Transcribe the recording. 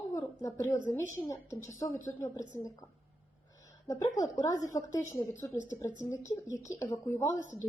Договору на період заміщення тимчасово відсутнього працівника. Наприклад, у разі фактичної відсутності працівників, які евакуювалися до